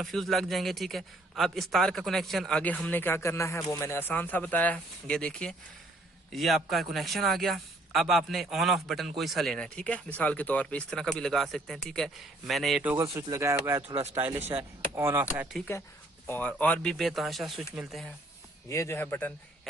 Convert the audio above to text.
Fuse लग जाएंगे, ठीक है। अब इस तार का कनेक्शन आगे हमने क्या करना है वो मैंने आसान सा बताया है। ये देखिए ये आपका कनेक्शन आ गया। अब आपने on off button कोई सा लेना है, ठीक है। मिसाल के तौर पे इस तरह का भी लगा सकते हैं, ठीक है। मैंने ये टोगल स्विच लगाया हुआ है, थोड़ा स्टाइलिश है, ऑन ऑफ है, ठीक है। और भी बेतहाशा स्विच मिलते हैं। ये जो है बटन।